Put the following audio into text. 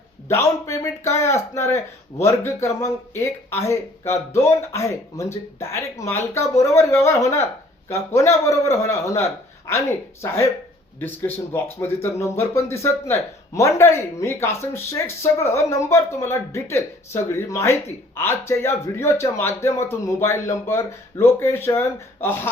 Down payment काय असणार आहे? वर्ग क्रमांक 1 आहे का 2 आहे? म्हणजे डायरेक्ट मालकाबरोबर व्यवहार होणार का कोणाबरोबर होणार? आणि साहेब, डिस्क्रिप्शन बॉक्समध्ये तर नंबर पण दिसत नाही. मंडळी, मी कासिम शेख सगळं नंबर तुम्हाला डिटेल सगळी माहिती आजच्या या व्हिडिओच्या माध्यमातून, mobile number, location.